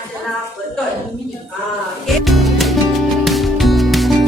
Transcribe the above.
Adalah betul. Ah, okay.